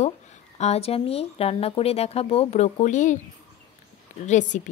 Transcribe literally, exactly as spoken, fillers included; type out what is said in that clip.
আজ আমি রান্না করে দেখাবো ব্রোকলির রেসিপি।